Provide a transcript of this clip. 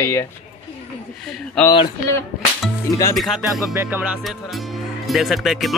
है। और इनका दिखाते हैं आपको बैक कैमरा से थोड़ा, देख सकते हैं कितना।